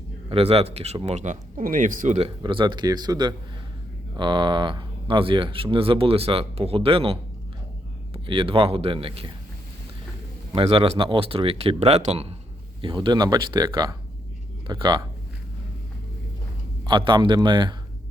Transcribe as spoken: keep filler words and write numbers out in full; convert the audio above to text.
Розетки, щоб можна. Ну, вони є всюди. Розетки є всюди. А, у нас є, щоб не забулися по годину, є два годинники. Ми зараз на острові Кейп Бретон, і година, бачите, яка? Така. А там, де ми.